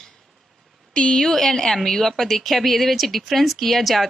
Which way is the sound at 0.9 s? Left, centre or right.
Left.